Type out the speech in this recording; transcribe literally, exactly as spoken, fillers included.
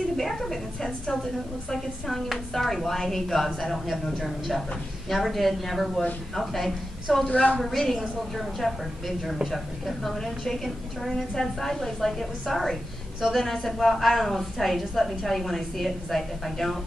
The back of it, and its head's tilted, and it looks like it's telling you it's sorry. Well, I hate dogs. I don't have no German Shepherd. Never did, never would. Okay. So throughout her reading, this little German Shepherd, big German Shepherd, kept coming in, shaking, turning its head sideways like it was sorry. So then I said, well, I don't know what to tell you. Just let me tell you when I see it, because I, if I don't,